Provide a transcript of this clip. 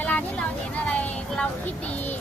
ลาที่เราเห็นอะไรเราคิดดี